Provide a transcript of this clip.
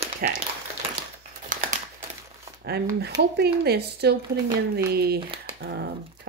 Okay. I'm hoping they're still putting in the